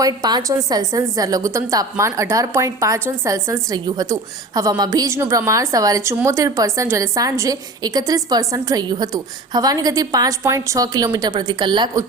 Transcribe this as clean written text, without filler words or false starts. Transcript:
5 અંશ સેલ્સિયસ, જ્યારે લઘુત્તમ તાપમાન 18.5 અંશ સેલ્સિયસ રહ્યું હતું. હવામાં ભેજનું પ્રમાણ સવારે 74% જ્યારે સાંજે 31% રહ્યું હતું. હવાની ગતિ 5.6 કિલોમીટર પ્રતિ કલાક.